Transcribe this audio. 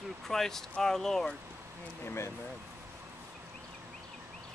Through Christ our Lord. Amen. Amen.